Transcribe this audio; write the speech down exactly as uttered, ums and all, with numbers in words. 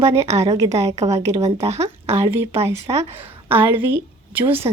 ಆರೋಗ್ಯದಾಯಕವಾಗಿರುವಂತಹ ಆಳ್ವಿ ಪಾಯಸ, ಆಳ್ವಿ juice.